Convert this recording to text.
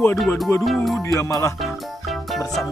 Waduh, waduh, waduh, dia malah bersama.